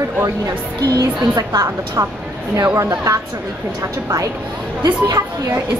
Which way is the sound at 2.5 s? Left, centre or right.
Right.